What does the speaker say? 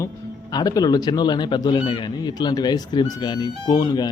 ఆడపిల్లలు చిన్నోళ్ళైనా పెద్దోళ్ళైనా కానీ ఇట్లాంటివి ఐస్ క్రీమ్స్ కానీ కోన్ కానీ.